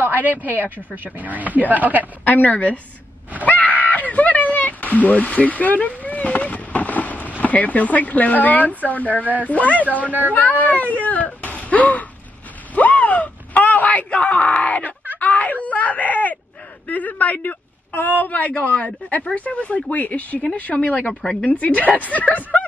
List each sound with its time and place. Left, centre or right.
0.0 s a woman's voice: right
2.2 s speech: left
3.4 s a sound: left
9.2 s a woman's voice: right
9.5 s speech: left
12.7 s a sound: left
16.8 s speech: left